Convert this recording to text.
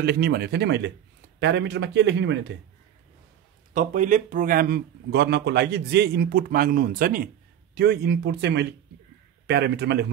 लेख्ने भनेको थिएँ नि मैले। प्यारामिटरमा के लेख्ने भनेको थिएँ? तपाईँले प्रोग्राम गर्नको लागि जे इनपुट माग्नुहुन्छ नि, त्यो इनपुट चाहिँ मैले प्यारामिटरमा लेख्नु।